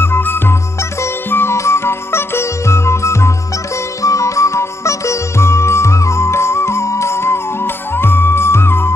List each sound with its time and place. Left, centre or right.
0.0 s music: left